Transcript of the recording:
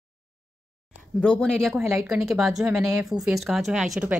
Bro bone area को highlight करने के बाद जो है मैंने फू फेस्ड का जो है आई शेडो।